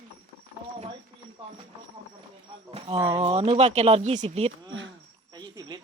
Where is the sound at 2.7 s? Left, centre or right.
Right.